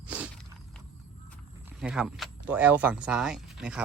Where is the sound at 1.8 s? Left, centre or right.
Centre.